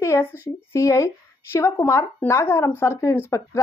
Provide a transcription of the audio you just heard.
CI Shivakumar, Nagaram circle inspector.